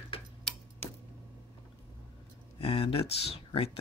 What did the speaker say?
And it's right